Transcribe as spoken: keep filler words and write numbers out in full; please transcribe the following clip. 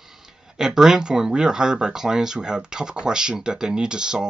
At Brandform, we are hired by clients who have tough questions that they need to solve.